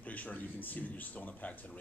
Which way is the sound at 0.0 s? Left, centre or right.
Left.